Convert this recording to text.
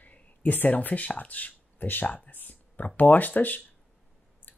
E serão fechadas. Propostas.